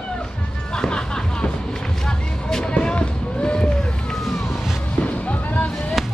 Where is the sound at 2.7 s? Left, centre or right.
Left.